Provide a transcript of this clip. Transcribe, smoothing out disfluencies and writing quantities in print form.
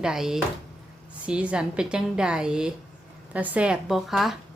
ใด สีสันเป็นจั่งใด ตาแซ่บบ่คะ